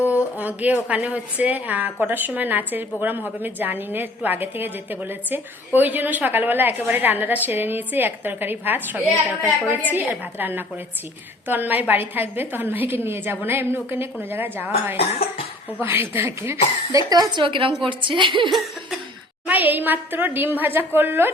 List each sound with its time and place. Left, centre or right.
0.3 s a woman's voice: centre
17.1 s a woman's voice: right
18.5 s cough: centre
19.5 s a woman's voice: right